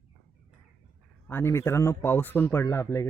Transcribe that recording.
आणि मित्रांनो, पाऊस पण पडला आपल्या इकडे.